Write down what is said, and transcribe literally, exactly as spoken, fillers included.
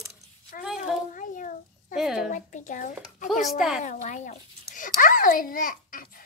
Hi ho. Hi ho. Yeah. What we go. Who's that? Oh, is that?